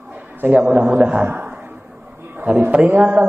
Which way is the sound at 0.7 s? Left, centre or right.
Right.